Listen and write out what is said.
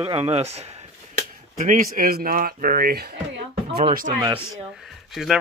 On this. Denise is not very versed in this. She's never.